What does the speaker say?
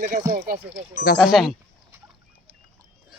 কাছে আহেন।